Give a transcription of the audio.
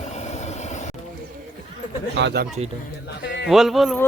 आज आमच्या इथं. बोल बोल बोल.